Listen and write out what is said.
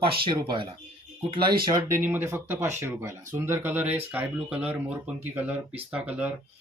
500 रुपयाला. कुठलाही शर्ट डेनिममध्ये फक्त 500 रुपयाला. सुंदर कलर आहे, sky blue colour, मोरपंखी कलर, पिस्ता कलर.